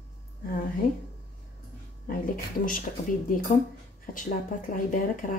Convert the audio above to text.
ها هي، هاي اللي خدموا الشقيق بيديكم، خاطش la pâte الله يبارك.